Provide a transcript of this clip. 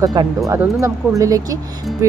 കണ്ടു. അതൊന്നും നമുക്ക് ഉള്ളിലേക്ക്.